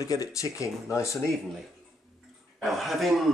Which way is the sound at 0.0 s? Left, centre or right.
Left.